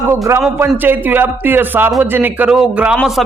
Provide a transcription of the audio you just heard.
ಹಾಗೂ ಗ್ರಾಮ ಪಂಚಾಯತ್ ವ್ಯಾಪ್ತಿಯ ಸಾರ್ವಜನಿಕರು ಗ್ರಾಮ.